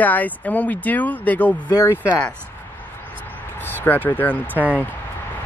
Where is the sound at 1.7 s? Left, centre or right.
Left.